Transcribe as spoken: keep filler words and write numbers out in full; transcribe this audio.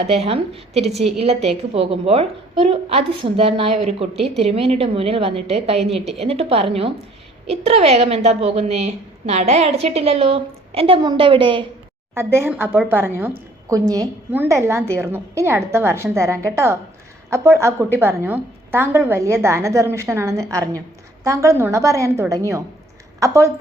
അദ്ദേഹം തിരിച്ച് ഇല്ലത്തേക്ക് പോകുമ്പോൾ ഒരു അതിസുന്ദരനായ ഒരു കുട്ടി തിരുമേനിയുടെ മുന്നിൽ വന്നിട്ട് കൈനീട്ടി. എന്നിട്ട് പറഞ്ഞു, ഇത്ര വേഗം എന്താ പോകുന്നേ? നട അടച്ചിട്ടില്ലല്ലോ, എന്റെ മുണ്ടെവിടെ? അദ്ദേഹം അപ്പോൾ പറഞ്ഞു, കുഞ്ഞെ, മുണ്ടെല്ലാം തീർന്നു, ഇനി അടുത്ത വർഷം തരാം കേട്ടോ. അപ്പോൾ ആ കുട്ടി പറഞ്ഞു, താങ്കൾ വലിയ ദാനധർമ്മിഷ്ഠനാണെന്ന് അറിഞ്ഞു, താങ്കൾ നുണ പറയാൻ തുടങ്ങിയോ? അപ്പോൾ.